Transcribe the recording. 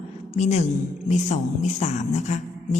มี 1 มี 2 มี 3 นะคะ มี